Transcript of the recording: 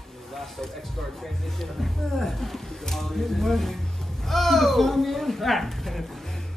Lasso X-Guard transition. Oh! Man.